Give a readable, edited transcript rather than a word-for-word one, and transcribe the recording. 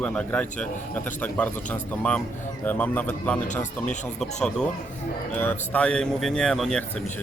Nagrajcie. Ja też tak bardzo często mam. Mam nawet plany często miesiąc do przodu. Wstaję i mówię, nie, no nie chce mi się.